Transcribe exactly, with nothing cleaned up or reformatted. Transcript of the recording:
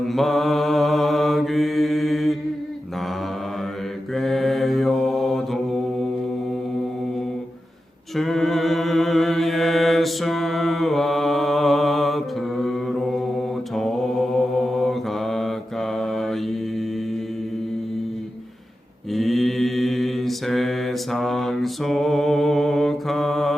마귀 날 꾀어도 주 예수 앞으로 더 가까이 이 세상 속한.